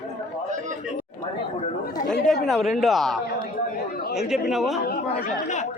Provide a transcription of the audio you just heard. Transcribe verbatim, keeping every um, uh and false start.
ఎంత చెప్పినావు రెండు? ఎంత చెప్పినావు?